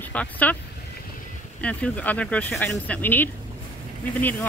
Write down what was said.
Box stuff and a few other grocery items that we need. We even need to go.